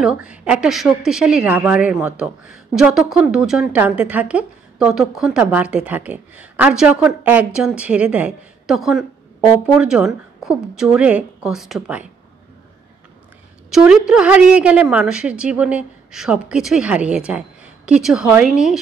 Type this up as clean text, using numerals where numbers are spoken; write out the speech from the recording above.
একটা শক্তিশালী রাবারের মতো, যতক্ষণ দুজন টানতে থাকে ততক্ষণ তা বাড়তে থাকে, আর যখন একজন ছেড়ে দেয় তখন অপরজন খুব জোরে কষ্ট পায়। চরিত্র হারিয়ে গেলে মানুষের জীবনে সব কিছুই হারিয়ে যায়। কিছু হয়নি।